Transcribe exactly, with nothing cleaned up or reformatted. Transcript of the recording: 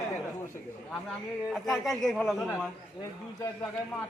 আমি আমি কালকে ভালো এই দুই চার জায়গায় মাঠ।